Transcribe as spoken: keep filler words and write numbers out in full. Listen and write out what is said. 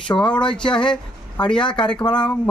शोभा वाढवायची आहे आणि या कार्यक्रमाला.